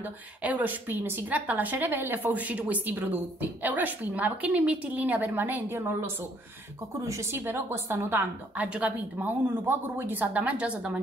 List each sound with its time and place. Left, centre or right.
0.0 s a woman's voice: right
8.6 s a woman's voice: centre